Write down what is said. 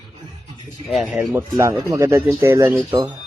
Ayan, helmet lang. Ito maganda din tela nito.